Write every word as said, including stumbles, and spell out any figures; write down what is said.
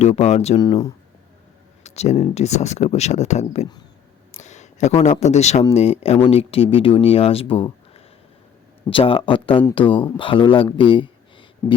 পাওয়ার জন্য চ্যানেলটি সাবস্ক্রাইব করে সাথে থাকবেন। এখন আপনাদের সামনে এমন একটি ভিডিও নিয়ে আসব যা অত্যন্ত ভালো লাগবে।